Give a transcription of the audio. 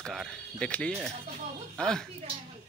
Car देखलिए।